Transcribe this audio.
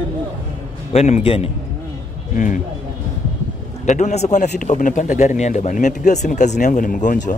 Wewe ni mgeni? Dada, unaweza kuwa na fit babu, napanda gari niende bana. Nimepigiwa simu kazini yangu ni mgonjwa.